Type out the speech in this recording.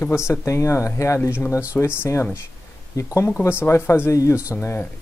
Que você tenha realismo nas suas cenas. E como que você vai fazer isso, né?